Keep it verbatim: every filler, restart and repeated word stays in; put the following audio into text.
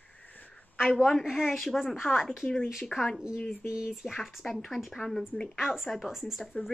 I want her, she wasn't part of the key release, you can't use these, you have to spend twenty pounds on something else, so I bought some stuff for